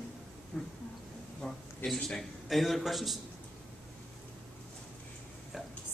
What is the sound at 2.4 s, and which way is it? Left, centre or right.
Speech, centre.